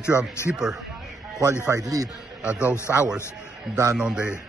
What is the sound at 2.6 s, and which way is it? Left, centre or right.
Speech, left.